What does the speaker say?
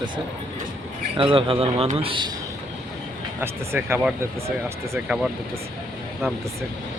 হাজার হাজার মানুষ আসতেছে, খাবার দিতেছে, আসতেছে, খাবার দিতেছে, নামতেছে।